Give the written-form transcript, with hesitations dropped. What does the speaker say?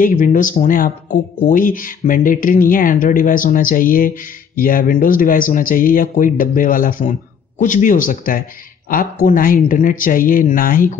एक Windows phone है, आपको कोई मैंडेटरी नहीं है एंड्रॉयड डिवाइस होना चाहिए या विंडोज़ डिवाइस होना चाहिए या कोई डब्बे वाला फ़ोन, कुछ भी हो सकता है। आपको ना ही इंटरनेट चाहिए, ना ही।